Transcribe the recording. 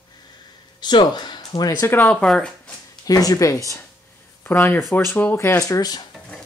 So when I took it all apart, here's your base. Put on your 4 swivel casters.